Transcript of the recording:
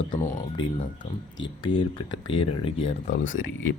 நடத்தணும் அப்படின்னாக்கா எப்பேற்பட்ட பேரழகியாக இருந்தாலும் சரி.